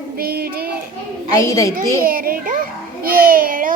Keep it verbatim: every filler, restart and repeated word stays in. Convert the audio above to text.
ಬಿಡಿ. ಐದು ಐತಿ. ಎರಡು ಏಳು.